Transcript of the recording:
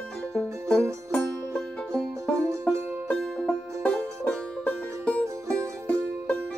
(no speech)